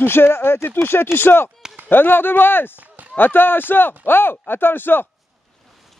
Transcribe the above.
Touché, t'es touché, tu sors. Un noir de Brest. Attends, elle sort. Oh, attends, elle sort.